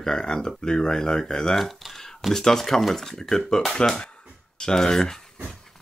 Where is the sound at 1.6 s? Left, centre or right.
Centre.